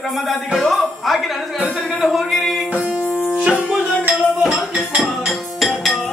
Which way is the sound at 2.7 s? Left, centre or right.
Right.